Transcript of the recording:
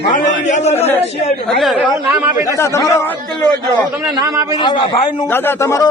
એટલે હું નામ આપી દઈશ. દાદા, તમારો વાત કરી લો. હું તમને નામ આપી દઈશ. ભાઈનું. દાદા, તમારો.